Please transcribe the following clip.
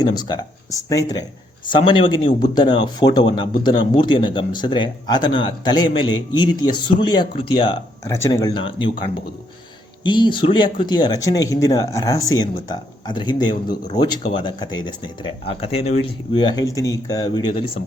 ನಮಸ್ಕಾರ ಸ್ನೇಹಿತರೆ, ಸಾಮಾನ್ಯವಾಗಿ ನೀವು ಬುದ್ಧನ ಫೋಟೋವನ್ನು, ಬುದ್ಧನ ಮೂರ್ತಿಯನ್ನು ಗಮನಿಸಿದ್ರೆ ಆತನ ತಲೆಯ ಮೇಲೆ ಈ ರೀತಿಯ ಸುರುಳಿಯಾಕೃತಿಯ ರಚನೆಗಳನ್ನ ನೀವು ಕಾಣಬಹುದು. ಈ ಸುರುಳಿಯಾಕೃತಿಯ ರಚನೆ ಹಿಂದಿನ ರಹಸ್ಯ ಏನು ಗೊತ್ತಾ? ಅದರ ಹಿಂದೆ ಒಂದು ರೋಚಕವಾದ ಕಥೆ ಇದೆ ಸ್ನೇಹಿತರೆ. ಆ ಕಥೆಯನ್ನು ಹೇಳ್ತೀನಿ ಈ ವಿಡಿಯೋದಲ್ಲಿ.